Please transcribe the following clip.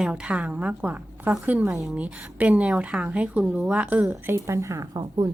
วทางมากกว่าก็ขึ้นมาอย่างนี้ เป็นแนวทางให้คุณรู้ว่า เออ ไอปัญหาของคุณ